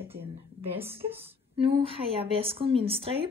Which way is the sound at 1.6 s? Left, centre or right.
Centre.